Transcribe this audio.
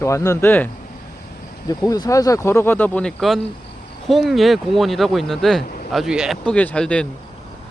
왔는데 이제 거기서 살살 걸어가다 보니까 홍예공원이라고 있는데 아주 예쁘게 잘 된.